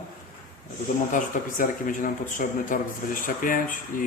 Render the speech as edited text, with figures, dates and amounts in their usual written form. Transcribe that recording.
Do demontażu tapicerki będzie nam potrzebny Torx 25 i